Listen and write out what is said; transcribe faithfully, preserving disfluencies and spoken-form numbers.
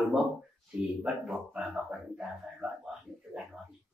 Mốc thì bắt buộc là bà con chúng ta phải loại bỏ những thức ăn đó đi.